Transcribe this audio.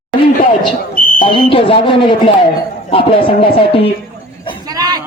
Touch अजिंक्य जागरेने घेतलाय आपल्या संघासाठी.